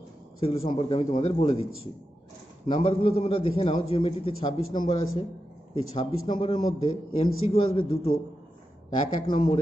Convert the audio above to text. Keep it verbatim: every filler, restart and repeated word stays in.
সেগুলো সম্পর্কে আমি তোমাদের বলে দিচ্ছি। নাম্বারগুলো তোমরা দেখে নাও। জিওমেট্রিতে ছাব্বিশ নম্বর আছে। এই ছাব্বিশ নম্বরের মধ্যে এমসিকিউ আসবে দুটো, এক এক নম্বরে।